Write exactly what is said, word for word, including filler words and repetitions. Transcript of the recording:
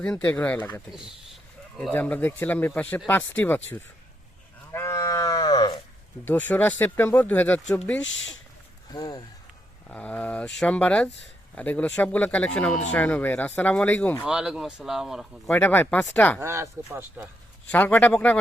তেঘরা এলাকা থেকে। এই যে আমরা দেখছিলাম এ পাশে পাঁচটি বাছুর। দোসরা সেপ্টেম্বর দু হাজার চব্বিশ সোমবার আজ। আর এগুলো সবগুলো কালেকশন আমাদের শায়ন ভাইয়ের। আসসালামু আলাইকুম। ওয়ালাইকুম আসসালাম রহমতুল্লাহ। কয়টা ভাই? পাঁচটা? হ্যাঁ, আজকে পাঁচটা। সার কয়টা, বকনা?